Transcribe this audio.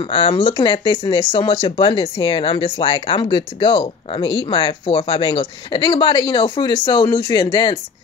I'm looking at this and there's so much abundance here, and I'm just like, I'm good to go. I'm gonna eat my 4 or 5 mangoes. And the thing about it, you know, fruit is so nutrient dense.